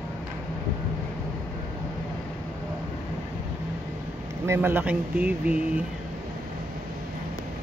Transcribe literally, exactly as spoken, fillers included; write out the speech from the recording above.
May malaking T V.